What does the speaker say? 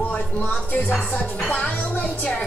Monsters of such vile nature.